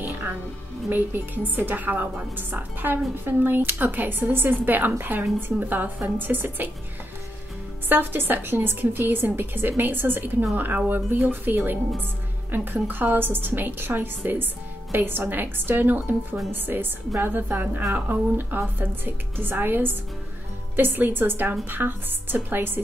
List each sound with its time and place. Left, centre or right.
0.8 s a woman's voice: right
7.9 s a woman's voice: right